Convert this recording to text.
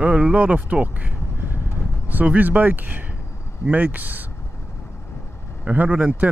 A lot of torque. So this bike makes 110